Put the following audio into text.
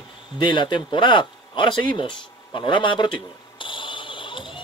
De la temporada. Ahora seguimos, Panorama Deportivo.